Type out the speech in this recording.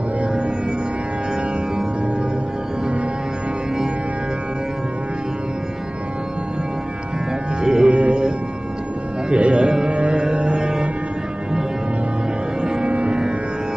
Yeah.